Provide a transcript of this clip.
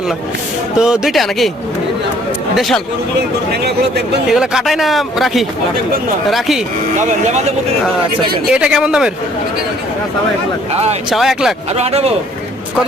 তো দুইটা নাকি দেশাল? এগুলো কাটাই না রাখি? রাখি। আচ্ছা, এটা কেমন দামের? চাওয়া 1 লাখ। কত?